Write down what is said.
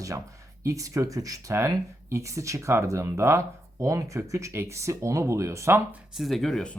X kök 3'ten x'i çıkardığımda 10 kök 3 eksi 10'u buluyorsam siz de görüyorsunuz.